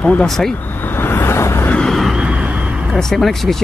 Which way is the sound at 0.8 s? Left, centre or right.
Left.